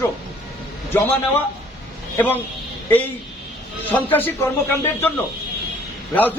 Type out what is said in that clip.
জমা নেওয়া এবং এই সন্ত্রাসী কর্মকাণ্ডের জন্য।